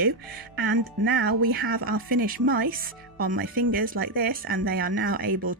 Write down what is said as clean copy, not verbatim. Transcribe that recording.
And now we have our finished mice on my fingers like this, and they are now able